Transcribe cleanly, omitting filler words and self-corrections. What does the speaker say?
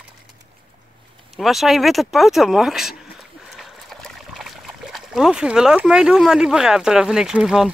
Waar zijn je witte poten, Max? Loffie wil ook meedoen, maar die begrijpt er even niks meer van.